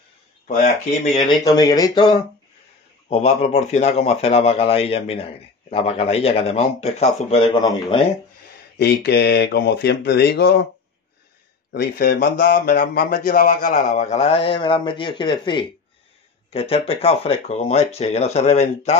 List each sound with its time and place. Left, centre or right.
1.4 s a man's voice: centre
8.7 s speech: left
11.7 s a man's voice: left